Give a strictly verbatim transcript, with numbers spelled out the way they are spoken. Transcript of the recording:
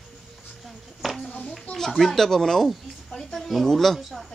singkwenta pa man ako. Nabula.